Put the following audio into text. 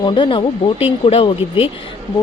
ನಾವು ಬೋಟಿಂಗ್ ಕೂಡ ಹೋಗಿದ್ವಿ.